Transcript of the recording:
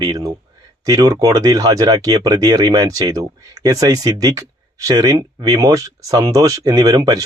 തിരൂർ കോടതിയിൽ ഹാജരാക്കിയ പ്രതിയെ റിമാൻഡ് ചെയ്തു. SI Siddique, Sherin, Vimosh, Santhosh എന്നിവരും.